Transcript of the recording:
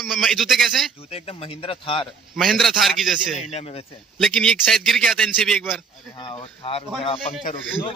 जूते कैसे? जूते एकदम महिंद्रा थार। महिंद्रा थार की जैसे इंडिया में वैसे, लेकिन ये शायद गिर गया था इनसे भी एक बार। हाँ, और थार पंक्चर हो गई।